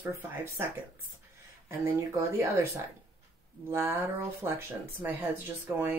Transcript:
For 5 seconds. And then you go to the other side. Lateral flexions. My head's just going.